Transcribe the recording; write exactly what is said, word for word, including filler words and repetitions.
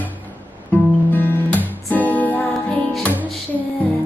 จะอยากให้ฉันเชื่อ